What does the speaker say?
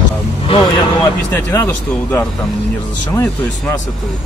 Но я думаю, объяснять не надо, что удары там не разрешены, то есть у нас это.